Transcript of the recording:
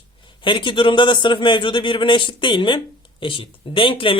Her iki durumda da sınıf mevcudu birbirine eşit değil mi? Eşit. Denklemi.